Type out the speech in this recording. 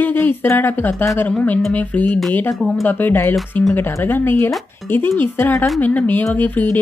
එකේ ඉස්සරහට අපි කතා කරමු මෙන්න මේ ෆ්‍රී ඩේටා කොහොමද අපේ ඩයලොග් සිම් එකට අරගන්නේ කියලා. ඉතින් ඉස්සරහටත් මෙන්න මේ වගේ ෆ්‍රී.